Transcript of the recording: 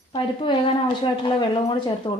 പരിപ്പ് വേകാൻ ആവശ്യമായിട്ടുള്ള വെള്ളവും കൂടെ ചേർത്ത് കൊടുക്കാം.